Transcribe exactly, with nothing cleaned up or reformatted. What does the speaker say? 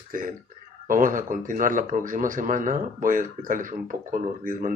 Este, vamos a continuar la próxima semana. Voy a explicarles un poco los diez mandamientos.